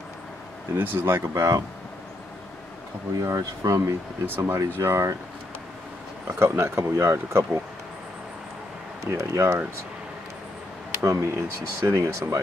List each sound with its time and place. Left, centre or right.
0.7 s speech: right
1.3 s speech: right
3.2 s speech: right
4.3 s speech: right
4.6 s speech: right
6.4 s speech: right
9.0 s speech: right
11.0 s speech: right